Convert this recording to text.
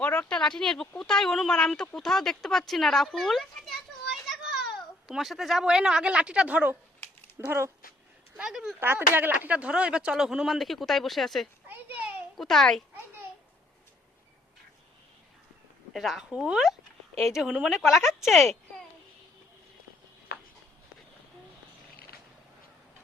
বড় একটা লাঠি নিয়ে আসবো। কোথায় হনুমান? আমি তো কোথাও দেখতে পাচ্ছি না। রাহুল, তোমার সাথে যাবো। এই না, আগে লাঠিটা ধরো, ধরো তাড়াতাড়ি, আগে লাঠিটা ধরো। এবার চলো, হনুমান দেখি কোথায় বসে আছে। কোথায় রাহুল? এই যে হনুমানে কলা খাচ্ছে।